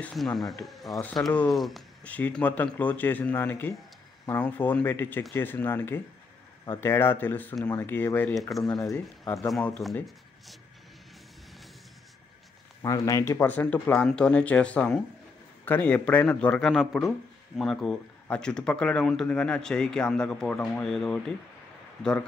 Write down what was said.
అన్నట్టు. అసలు షీట్ మొత్తం క్లోజ్ చేసిన దానికి మనం ఫోన్ పెట్టి చెక్ చేసిన దానికి ఆ తేడా తెలుస్తుంది మనకి, ఏ వైర్ ఎక్కడ ఉందనేది అర్థమవుతుంది. మనకు 90% ప్లాన్తోనే చేస్తాము, కానీ ఎప్పుడైనా దొరకనప్పుడు మనకు ఆ చుట్టుపక్కలనే ఉంటుంది కానీ ఆ చేయికి అందకపోవడము ఏదో ఒకటి దొరక.